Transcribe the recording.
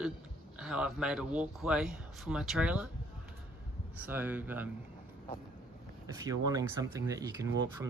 How I've made a walkway for my trailer. So if you're wanting something that you can walk from